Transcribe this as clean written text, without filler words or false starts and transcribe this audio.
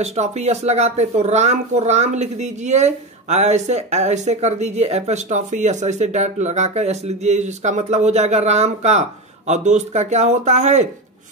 Apostrophe S लगाते। तो राम को राम लिख दीजिए, ऐसे ऐसे कर दीजिए एपोस्ट्रोफी एस, ऐसे डॉट लगाकर एस लिख दीजिए, जिसका मतलब हो जाएगा राम का। और दोस्त का क्या होता है?